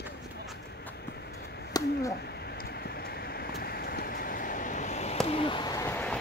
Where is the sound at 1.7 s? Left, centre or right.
Centre.